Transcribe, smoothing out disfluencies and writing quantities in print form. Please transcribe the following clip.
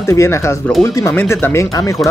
Bien a Hasbro. Últimamente también ha mejorado.